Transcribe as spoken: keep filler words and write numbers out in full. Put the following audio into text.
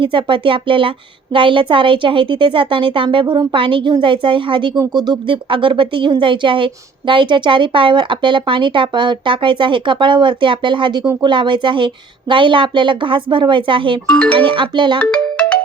ही चपाती आपल्याला गाईला चारायची आहे. तिथे जाताना तांब्या भरून पाणी घेऊन जायचं आहे. हळदी कुंकू, धूपदीप, अगरबत्ती घेऊन जायची आहे. गाईच्या चारी पायावर आपल्याला पाणी टाप टाकायचं आहे. कपाळावरती आपल्याला हळदी कुंकू लावायचं आहे. गाईला आपल्याला घास भरवायचा आहे आणि आपल्याला.